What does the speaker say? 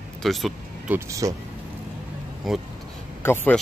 То есть тут все. Вот кафе.